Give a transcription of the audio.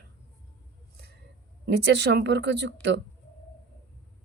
নিচের সম্পর্কযুক্ত।